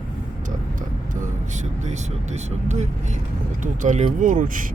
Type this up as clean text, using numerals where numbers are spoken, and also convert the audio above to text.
Так, сюди, сюди, сюди. І отут ліворуч.